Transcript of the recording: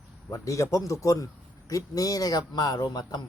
สวัสดีกับผมทุกคนคลิปนี้นะครับมาเรามาทำ